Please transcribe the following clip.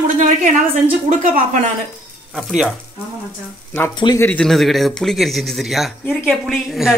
முடிஞ்ச வரைக்கும் என்னால செஞ்சு கொடுக்க பாப்பேன் நானு. அப்படியா? ஆமா மச்சான். நான் புளிக்கறி தின்னது கிடையாது. புளிக்கறி செஞ்சு தெரியா? இருக்கே புளி.